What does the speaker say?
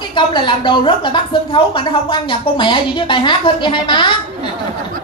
Cái công là làm đồ rất là bắt sân khấu mà nó không có ăn nhập con mẹ gì với bài hát hết kia hai má.